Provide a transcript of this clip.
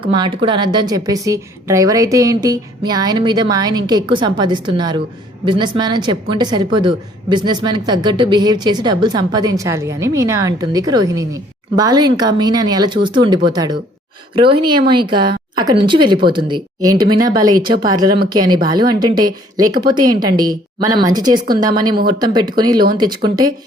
ఒక మాట కూడా అనద్దని చెప్పేసి, డ్రైవర్ అయితే ఏంటి, మీ ఆయన మీద మా ఆయన ఇంకా ఎక్కువ సంపాదిస్తున్నారు, బిజినెస్ మ్యాన్ అని చెప్పుకుంటే సరిపోదు, బిజినెస్ మ్యాన్కి తగ్గట్టు బిహేవ్ చేసి డబ్బులు సంపాదించాలి అని మీనా అంటుంది ఇక రోహిణిని. బాలు ఇంకా మీనాని అలా చూస్తూ ఉండిపోతాడు. రోహిణి ఏమో ఇక అక్కడి నుంచి వెళ్ళిపోతుంది. ఏంటి మీనా బాల ఇచ్చావు పార్లర్ అమ్మకి అని బాలు అంటుంటే, లేకపోతే ఏంటండి, మనం మంచి చేసుకుందామని ముహూర్తం పెట్టుకుని లోన్ తెచ్చుకుంటే